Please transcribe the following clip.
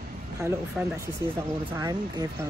Her little friend that she sees that all the time gave her